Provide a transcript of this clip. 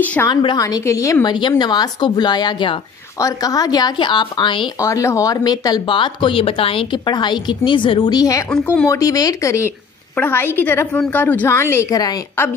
शान बढ़ाने के लिए मरियम नवाज़ को बुलाया गया और कहा गया कि आप आएँ और लाहौर में तलबात को ये बताएं कि पढ़ाई कितनी ज़रूरी है, उनको मोटिवेट करें, पढ़ाई की तरफ उनका रुझान लेकर आएँ। अब।